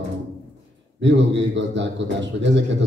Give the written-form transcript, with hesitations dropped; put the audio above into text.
A biológiai gazdálkodás, vagy ezeket az